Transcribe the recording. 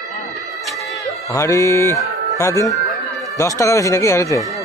হাঁড়ি, হ্যাঁ দিন। 10 টাকা বেশি নাকি হাঁড়িতে?